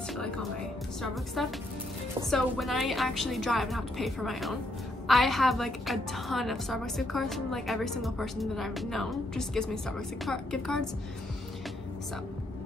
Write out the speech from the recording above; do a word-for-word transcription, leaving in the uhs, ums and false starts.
For like all my Starbucks stuff. So when I actually drive and have to pay for my own, I have like a ton of Starbucks gift cards from like every single person that I've known just gives me Starbucks gift cards. So.